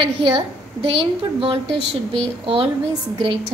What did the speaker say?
And here the input voltage should be always greater.